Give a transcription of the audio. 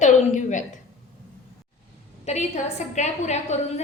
तळून घेऊयात. तर इथं सगळ्या पुऱ्या करून.